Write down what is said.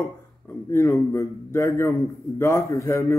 You know, the daggum doctors had me.